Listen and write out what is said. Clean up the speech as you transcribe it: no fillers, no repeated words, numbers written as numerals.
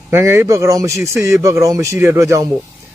နိုင်ငံရေး background မရှိစစ်ရေး background မရှိတဲ့အတွက်ကြောင့်မို့။